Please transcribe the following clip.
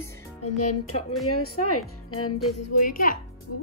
And then top with the other side. And this is what you get.